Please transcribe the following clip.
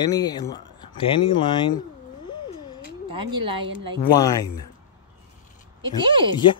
Dandelion. Dandelion like wine. It is. Yeah.